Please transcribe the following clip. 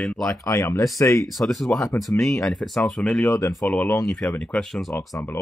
Like I am. Let's say, so this is what happened to me, and if it sounds familiar, then follow along. If you have any questions, ask down below.